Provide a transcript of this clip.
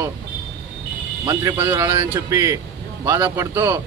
మంత్రి పదవి రాలేదని చెప్పి బాధపడుతూ.